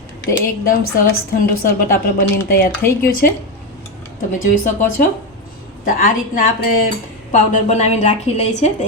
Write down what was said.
તો એકદમ સરસ ઠંડુ શરબત આપણે બનીને તૈયાર થઈ ગયું છે, તમે જોઈ શકો છો. તો આ રીતના આપણે પાવડર બનાવીને રાખી લઈ છે. તો.